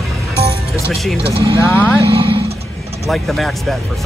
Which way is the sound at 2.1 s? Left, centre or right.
Right.